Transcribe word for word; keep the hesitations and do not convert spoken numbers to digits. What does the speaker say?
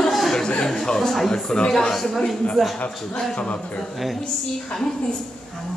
There's an impulse I could not 叫什么名字？ I have to come up here. 木西，韩木西。